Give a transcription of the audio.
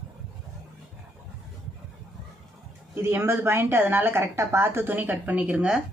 இது 80 பாயிண்ட், அதனால் கரெக்டாக பார்த்து துணி கட் பண்ணிக்கிறங்க.